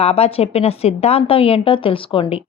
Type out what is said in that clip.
బాబా చెప్పిన సిద్ధాంతం ఏంటో తెలుసుకోండి.